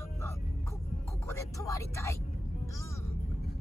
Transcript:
ここで止まりたい。うん。